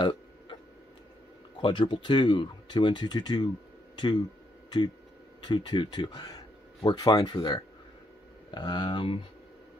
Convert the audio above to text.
Quadruple 2, 2 and 2 2 2 2 2 2 2 2. Worked fine for there.